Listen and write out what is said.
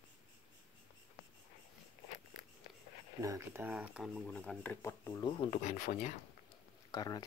Nah, kita akan menggunakan tripod dulu untuk handphonenya karena